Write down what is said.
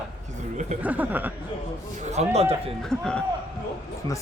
기술을. 감도 안 잡히는데. 존나.